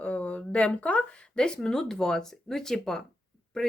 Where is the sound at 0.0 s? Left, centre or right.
Left.